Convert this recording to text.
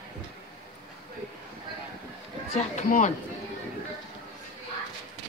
Zach, come on.